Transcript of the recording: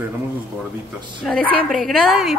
Tenemos sus gorditos. Lo de siempre, grada de